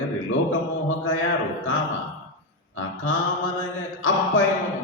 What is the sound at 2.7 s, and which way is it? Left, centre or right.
Mantra, left.